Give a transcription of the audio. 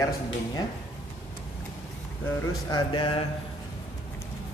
Sebelumnya. Terus ada.